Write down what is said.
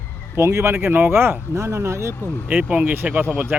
পঙ্গি মানে কি নওগাঁ? না না না, এই পঙ্গি। এই পঙ্গি, সে কথা বলছে।